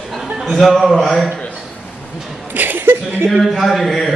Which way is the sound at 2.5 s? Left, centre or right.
Right.